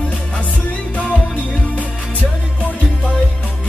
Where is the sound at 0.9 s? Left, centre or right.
Left.